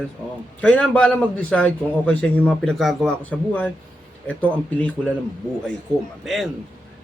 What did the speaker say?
Oh. Kayo na ang bahala mag-decide kung okay sa inyo yung mga pinagkagawa ko sa buhay. Ito ang pelikula ng buhay ko, mamen.